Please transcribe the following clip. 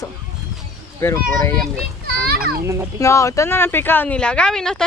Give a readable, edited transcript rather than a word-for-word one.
Pero por ella a mí no me picó. No, usted no le ha picado, ni la Gaby no está.